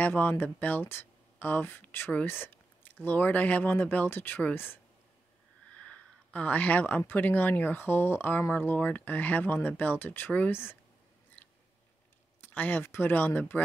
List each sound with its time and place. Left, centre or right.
0.0 s speech: left
5.7 s a sound: left
7.0 s speech: left
10.5 s speech: left
11.4 s chewing: left
12.4 s speech: left